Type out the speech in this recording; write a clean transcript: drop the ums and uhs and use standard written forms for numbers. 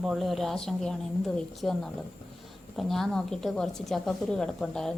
ഉള്ള ഒരു ആശങ്കയാണ് എന്ത് വയ്ക്കുമെന്നുള്ളത്. അപ്പം ഞാൻ നോക്കിയിട്ട് കുറച്ച് ചക്കക്കുരു കിടപ്പുണ്ടായിരുന്നു.